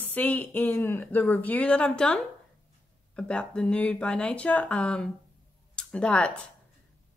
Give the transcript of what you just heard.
See in the review that I've done about the Nude by Nature that